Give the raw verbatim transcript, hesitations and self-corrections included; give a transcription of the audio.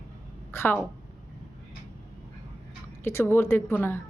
খাও, কিছু বল দেখবো না।